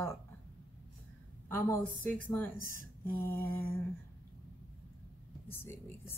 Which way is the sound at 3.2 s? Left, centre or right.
Centre.